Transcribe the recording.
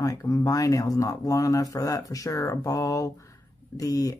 Like my nail's not long enough for that for sure. A ball, the